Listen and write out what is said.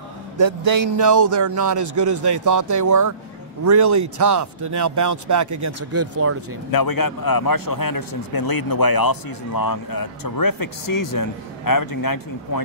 That they know they're not as good as they thought they were. Really tough to now bounce back against a good Florida team. Now we got Marshall Henderson's been leading the way all season long. Terrific season, averaging 19 points.